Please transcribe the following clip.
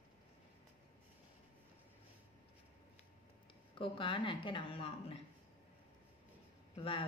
Cô có nè cái đoạn 1 nè. Vào.